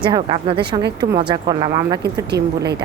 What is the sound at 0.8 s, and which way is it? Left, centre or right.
Speech, right.